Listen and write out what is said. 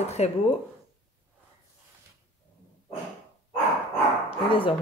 Très beau. Les